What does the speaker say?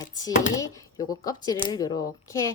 같이 요거 껍질을 요렇게.